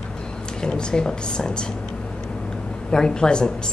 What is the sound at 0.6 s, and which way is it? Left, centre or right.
Speech, centre.